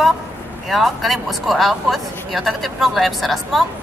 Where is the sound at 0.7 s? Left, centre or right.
Centre.